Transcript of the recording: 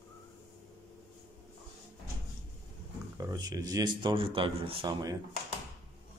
Короче, здесь тоже так же самое.